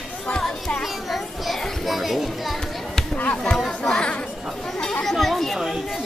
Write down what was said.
Wanna go?